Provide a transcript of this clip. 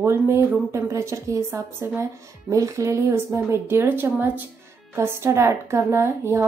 बोल में room temperature के हिसाब से मैं मिल्क ले ली, उसमें हमें 1.5 चम्मच कस्टर्ड ऐड करना है। यहाँ।